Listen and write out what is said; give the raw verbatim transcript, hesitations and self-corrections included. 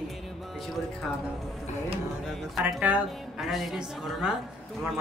বেশি করে খাওয়া দাওয়া করতে পারে। আর একটা একটা লেটেস্ট ঘটনা আমার।